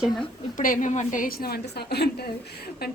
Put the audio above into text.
ఇప్పుడు ఏమేమి వంట చేసినాం అంటే.